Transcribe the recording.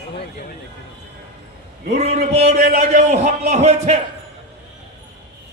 নুরুর উপর এর আগেও হামলা হয়েছে।